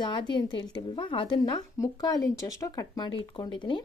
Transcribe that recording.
ಜಾದಿ ಅಂತ ಹೇಳ್ತೀವಲ್ವ, ಅದನ್ನು 3/4 ಇಂಚಷ್ಟು ಕಟ್ ಮಾಡಿ ಇಟ್ಕೊಂಡಿದ್ದೀನಿ.